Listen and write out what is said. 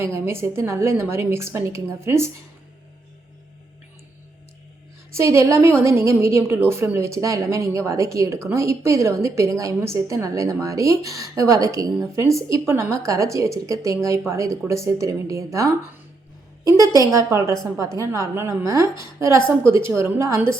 வெங்காயமே சேர்த்து நல்லா இந்த மாதிரி மிக்ஸ் பண்ணிக்கோங்க ஃப்ரெண்ட்ஸ். ஸோ இது எல்லாமே வந்து நீங்கள் medium to low ஃப்ளேமில் வச்சு தான் எல்லாமே நீங்கள் வதக்கி எடுக்கணும். இப்போ இதில் வந்து பெருங்காயமும் சேர்த்து நல்லா இந்த மாதிரி வதக்கிக்கோங்க ஃப்ரெண்ட்ஸ். இப்போ நம்ம கரைச்சி வச்சுருக்க தேங்காய் பாலை இது கூட சேர்த்துட வேண்டியது தான். இந்த தேங்காய் பால் ரசம் பார்த்திங்கன்னா நார்மலாக நம்ம ரசம் கொதிச்சு வரும்ல, அந்த